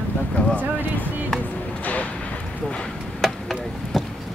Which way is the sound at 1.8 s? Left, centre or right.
Left.